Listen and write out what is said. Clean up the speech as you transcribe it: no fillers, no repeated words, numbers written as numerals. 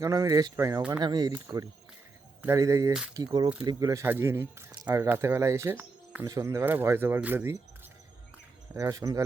কারণ আমি রেস্ট পাই না, ওখানে আমি এডিট করি দাঁড়িয়ে দাঁড়িয়ে, কী করবো, ক্লিপগুলো সাজিয়ে নিই। আর রাতেরবেলা এসে মানে সন্ধ্যেবেলা ভয়েস ওভারগুলো দিই। এবার সন্ধ্যেবেলা।